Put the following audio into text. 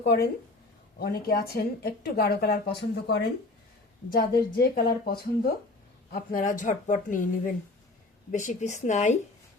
করেন, অনেকে আছেন একটু গাঢ় কালার পছন্দ করেন। যাদের যে কালার পছন্দ আপনারা ঝটপট নিয়ে নেবেন, বেশি পিস নাই।